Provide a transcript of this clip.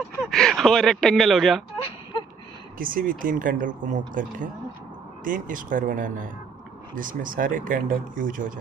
और रेक्टेंगल हो गया। किसी भी तीन कैंडल को मूव करके तीन स्क्वायर बनाना है जिसमें सारे कैंडल यूज हो जाए।